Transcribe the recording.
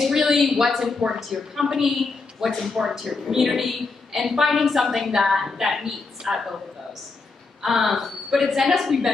It's really what's important to your company, what's important to your community, and finding something that meets at both of those. But at Zendesk, we've been